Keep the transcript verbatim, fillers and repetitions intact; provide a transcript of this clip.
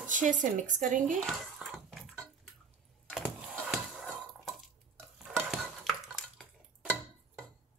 अच्छे से मिक्स करेंगे।